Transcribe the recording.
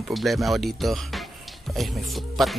Problema ako dito. Ay, may footpath.